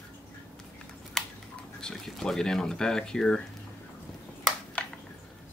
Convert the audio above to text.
Looks like you plug it in on the back here.